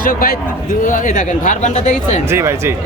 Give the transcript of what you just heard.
দর্শক ভাই, এই দেখেন ধারবানটা দেখেছেন? জি ভাই জি।